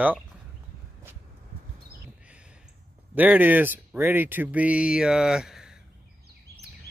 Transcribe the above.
There it is, ready to be.